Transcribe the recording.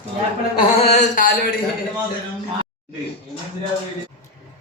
ശാലോടി.